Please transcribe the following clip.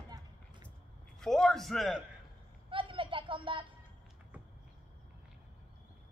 4-zip. I can make that comeback.